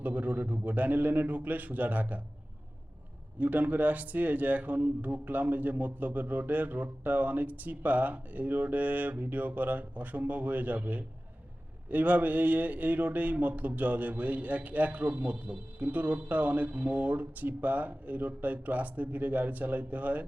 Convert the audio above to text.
মতলবের রোডে ঢুকবো। ডাইনের লেনে ঢুকলে সোজা ঢাকা। ইউটার্ন করে আসছি, এই যে এখন ঢুকলাম এই যে মতলবের রোডে। রোডটা অনেক চিপা, এই রোডে ভিডিও করা অসম্ভব হয়ে যাবে। এইভাবে এই এই রোডেই মতলব যাওয়া যাবে, এই এক এক রোড মতলব, কিন্তু রোডটা অনেক মোড় চিপা। এই রোডটা একটু আস্তে ধীরে গাড়ি চালাইতে হয়।